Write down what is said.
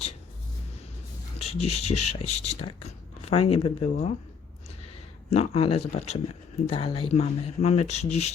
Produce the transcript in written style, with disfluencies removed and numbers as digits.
36, tak. Fajnie by było. No ale zobaczymy. Dalej mamy 30.